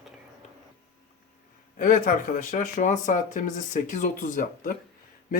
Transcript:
Evet arkadaşlar, şu an saatimizi 8:30 yaptık.